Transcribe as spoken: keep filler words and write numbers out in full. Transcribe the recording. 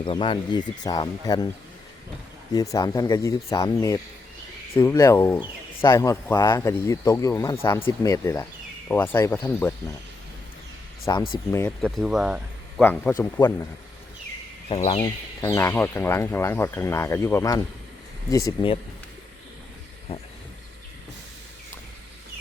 ประมาณ ยี่สิบสาม แผ่น ยี่สิบสาม แผ่นก็ยี่สิบสาม เมตร สรุปแล้วซ้ายฮอดขวาก็สิตกอยู่ประมาณ สามสิบ เมตรเลยล่ะ เพราะว่าใส่บ่ทันเบิดนะครับ สามสิบ เมตรก็ถือว่ากว้างพอสมควรนะครับ ข้างหลังข้างหน้าฮอดข้างหลังข้างหลังฮอดข้างหน้าก็อยู่ประมาณ ยี่สิบ เมตร